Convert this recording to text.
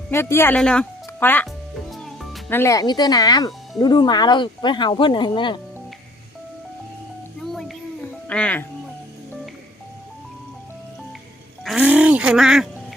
แม่เตี้ยเลยเร็วๆพอละ นั่นแหละมิเตอร์น้ำดูดูหมาเราไปเห่าเพื่อนน่ะเห็นไหมน่ะ น้ำหมดยืน อ่า อ้ายใครมา